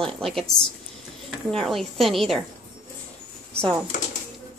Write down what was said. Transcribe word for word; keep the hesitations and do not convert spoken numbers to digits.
Like it's not really thin either. So.